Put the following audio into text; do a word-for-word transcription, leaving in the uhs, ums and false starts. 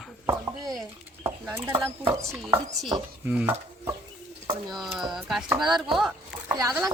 இப்போ வந்து நண்டெல்லாம் பிடிச்சி இடிச்சு ம் கொஞ்சம் கஷ்டமாக தான் இருக்கும். சரி, அதெல்லாம்.